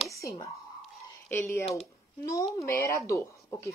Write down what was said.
Em cima. Ele é o numerador, o que